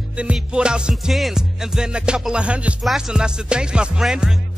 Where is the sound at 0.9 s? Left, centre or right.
Centre.